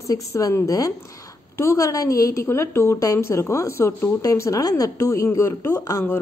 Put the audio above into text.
6 வந்து 280க்குள்ளே 2 டைம்ஸ் இருக்கும். ஸோ 2 டைம்ஸ்னால இந்த 2 இங்கே ஒரு 2 அங்கே ஒரு.